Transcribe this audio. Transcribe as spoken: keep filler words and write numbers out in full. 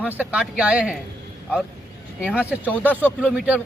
से काट के आए हैं और यहाँ से चौदह सौ किलोमीटर।